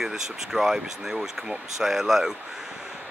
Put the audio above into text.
Of the subscribers, and they always come up and say hello.